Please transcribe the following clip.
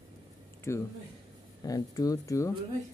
2 and 2 2।